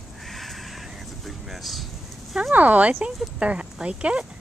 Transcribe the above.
It's a big mess. Oh, I think they like it.